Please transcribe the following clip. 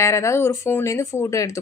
வேறு ஏதாவது ஒரு ஃபோன்லேருந்து ஃபோட்டோ எடுத்து.